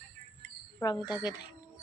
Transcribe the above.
প্রমিতাকে।